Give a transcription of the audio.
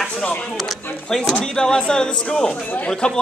Playing some B-Bell outside of the school with a couple.